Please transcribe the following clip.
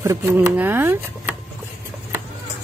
Berbunga.